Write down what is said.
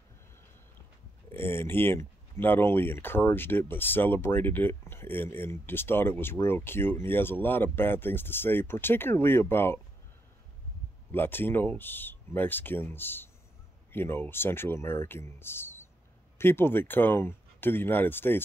And he not only encouraged it, but celebrated it and just thought it was real cute. And he has a lot of bad things to say, particularly about Latinos, Mexicans, you know, Central Americans, people that come to the United States.